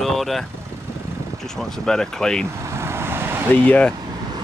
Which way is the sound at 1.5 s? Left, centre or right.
Centre.